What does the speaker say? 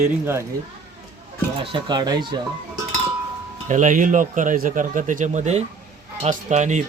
Bearing आहे, त्या अशा काढायच्या, ह्यालाही लॉक करायचं, कारण का त्याच्यामध्ये असतं आणि.